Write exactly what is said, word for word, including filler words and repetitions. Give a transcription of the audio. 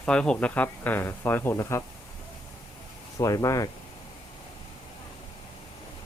ซอยหกนะครับ อ่า ซอยหกนะครับ สวยมาก